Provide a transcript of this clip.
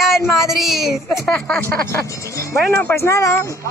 En Madrid. Bueno, pues nada.